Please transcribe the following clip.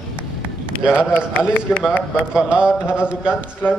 Der hat das alles gemacht. Beim Verladen hat er so ganz klein.